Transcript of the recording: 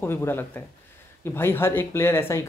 को भी बुरा लगता है कि भाई हर एक प्लेयर ऐसा ही।